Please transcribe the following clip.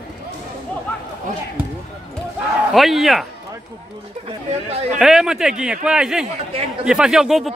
Olha! Ei, Manteiguinha, quase, hein? Ia fazer o gol pro